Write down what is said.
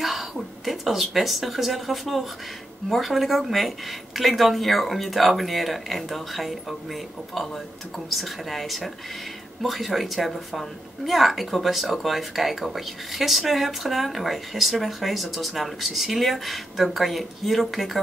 Yo, dit was best een gezellige vlog. Morgen wil ik ook mee. Klik dan hier om je te abonneren en dan ga je ook mee op alle toekomstige reizen. Mocht je zoiets hebben van, ja, ik wil best ook wel even kijken wat je gisteren hebt gedaan en waar je gisteren bent geweest. Dat was namelijk Sicilië. Dan kan je hierop klikken.